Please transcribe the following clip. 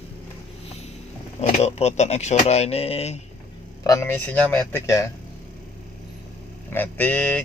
Untuk Proton Exora ini transmisinya matic ya, matic.